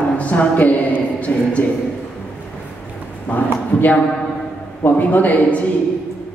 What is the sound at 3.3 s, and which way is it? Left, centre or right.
A man's voice, left.